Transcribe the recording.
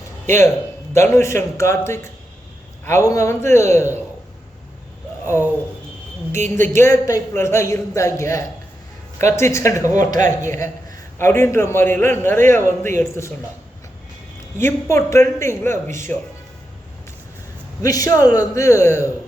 ஏ Dhanush and Karthik அவங்க வந்து இந்த கே டைப்லலாம் இருந்தாங்க, கத்தி சண்டை போட்டாங்க அப்படின்ற மாதிரியெல்லாம் நிறையா வந்து எடுத்து சொன்னாங்க. இப்போ ட்ரெண்டிங்கில் விஷால் வந்து.